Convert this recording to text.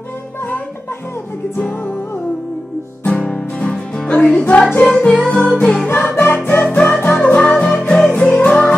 My heart and my head like it's yours. I really thought you knew me. Now back to front on the wild and crazy.